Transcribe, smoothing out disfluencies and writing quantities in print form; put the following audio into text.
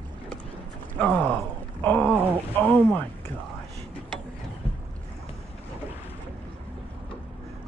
Oh, oh, oh my gosh.